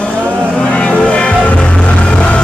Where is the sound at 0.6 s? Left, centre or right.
Left.